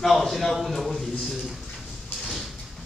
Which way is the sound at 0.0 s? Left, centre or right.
Centre.